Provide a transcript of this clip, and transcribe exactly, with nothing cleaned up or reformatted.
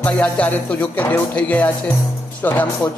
ભાઈ આચાર્ય તો જો કે દેવ થઈ ગયા છે, સ્વધામ પહોંચી.